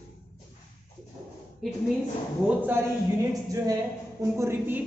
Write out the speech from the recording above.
It means बहुत सारी units जो है उनको रिपीट।